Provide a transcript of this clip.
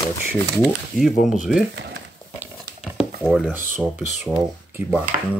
Chegou e vamos ver. Olha só, pessoal, que bacana.